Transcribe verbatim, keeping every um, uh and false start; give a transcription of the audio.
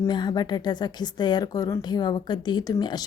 तुम्ही हा बटाट्याचा खीस तयार करून ठेवावा. कधीही तुम्ही अशा.